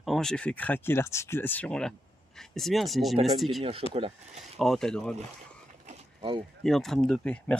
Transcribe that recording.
Oh, j'ai fait craquer l'articulation là. Mais c'est bien, c'est une Bon, t'as quand même gymnastique. gagné un chocolat. Oh, t'es adorable. Bravo. Il est en train de me doper. Merci.